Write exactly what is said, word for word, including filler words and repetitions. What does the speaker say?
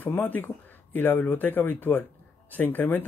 Informático y la biblioteca virtual. Se incrementa.